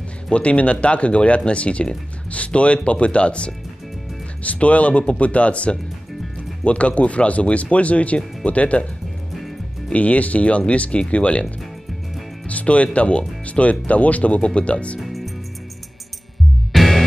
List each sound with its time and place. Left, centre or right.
0.3 s speech: left
9.9 s speech: left
12.4 s speech: left
15.0 s music: centre
16.7 s music: centre